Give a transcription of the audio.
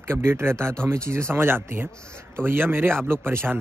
Update रहता है तो हमें चीज़ें समझ आती हैं। तो भैया मेरे, आप लोग परेशान।